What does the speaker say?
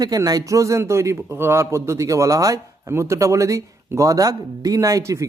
থেকে নাইট্রোজেন তৈরি হওয়ার পদ্ধতিকে বলা হয়, আমি উত্তরটা বলে দিই, গদাগ ডিনাইট্রিফিকেশন।